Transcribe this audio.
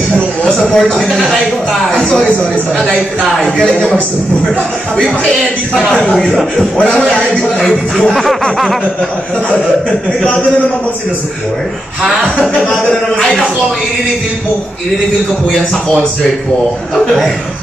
Support Naka-live tayo. Ah, sorry, sorry, sorry. Naka-live tayo. Ang galing niya mag-support. Uy, paki-edit na ako yun. Wala mo edit na edit ko. May bago na naman bang sinusupport? Ha? May bago na naman Ay, nako, i-reveal ko po yan sa concert po. Ay.